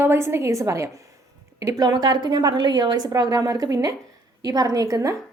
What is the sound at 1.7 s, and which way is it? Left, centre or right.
A woman's voice, right.